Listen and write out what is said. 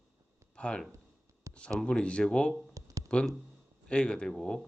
8, 3분의 2제곱은 A가 되고.